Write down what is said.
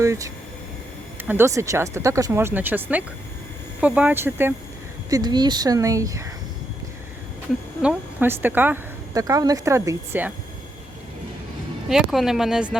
Досить часто. Також можна часник побачити підвішений. Ну, ось така в них традиція. Як вони мене